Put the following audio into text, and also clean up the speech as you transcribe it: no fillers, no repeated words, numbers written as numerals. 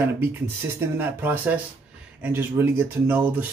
Trying to be consistent in that process and just really get to know the